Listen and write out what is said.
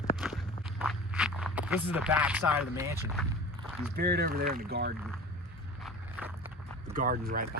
This is the back side of the mansion. He's buried over there in the garden. The garden's right